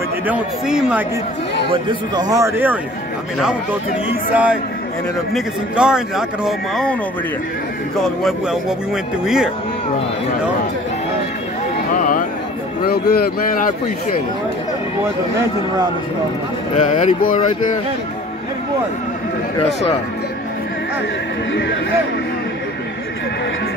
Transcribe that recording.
It don't seem like it, but this was a hard area. I mean, I would go to the east side and in the Nickerson Gardens, I could hold my own over there because of what we went through here. Right. You know? All right. Real good, man. I appreciate it. Eddie Boy's a legend around this motherfucker. Yeah, Eddie Boy right there? Eddie Boy. Yes, sir.